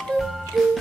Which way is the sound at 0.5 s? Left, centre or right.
Centre.